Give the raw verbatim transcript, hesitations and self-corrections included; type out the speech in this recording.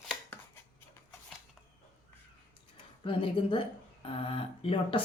വന്നിരിക്കുന്നത് ലോട്ടസ്.